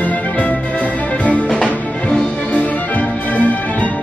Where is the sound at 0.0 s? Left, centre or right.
Left.